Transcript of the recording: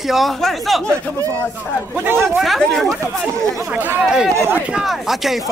Y'all. What's up? They coming for our chapter. What they got? They coming for Oh my God. Hey, I can't.